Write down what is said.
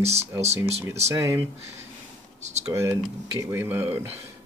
else seems to be the same. So let's go ahead and gateway mode.